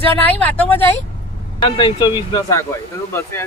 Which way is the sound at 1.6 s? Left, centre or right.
Centre.